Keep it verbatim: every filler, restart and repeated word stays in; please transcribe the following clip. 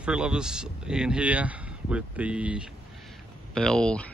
Fruit lovers, Ian here with the Bell.